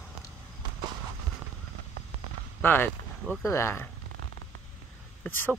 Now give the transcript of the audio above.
But look at that. It's so